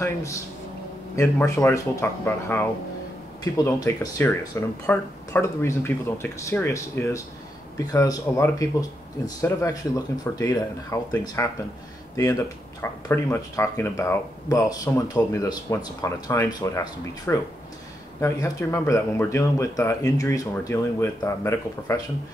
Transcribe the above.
Times in martial artists will talk about how people don't take us serious. And in part of the reason people don't take us serious is because a lot of people, instead of actually looking for data and how things happen, they end up pretty much talking about, well, someone told me this once upon a time, so it has to be true. Now, you have to remember that when we're dealing with injuries, when we're dealing with medical profession,